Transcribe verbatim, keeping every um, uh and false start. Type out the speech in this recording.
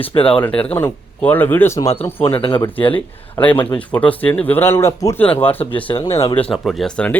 Display రావాలంటే కనుక మనం కోళ్ళ వీడియోస్ని మాత్రం ఫోన్ అడ్డంగా పెట్టి తీయాలి. అలాగే మంచి మంచి ఫొటోస్ తీయండి. వివరాలు కూడా పూర్తిగా నాకు వాట్సాప్ చేస్తే కనుక నేను ఆ వీడియోస్ని అప్లోడ్ చేస్తానండి.